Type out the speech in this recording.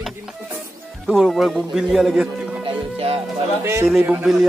Murag bumbilya lagi. Sili bumbilya.